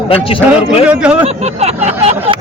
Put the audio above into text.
25,000 रुपये.